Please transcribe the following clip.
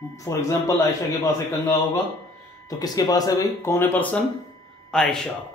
For example Ayesha के पास एक कंघा होगा, तो किसके पास है भाई, कौन है पर्सन? आयशा।